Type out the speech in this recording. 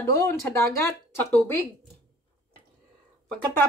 Doon sa dagat, sa tubig. Pagkatapos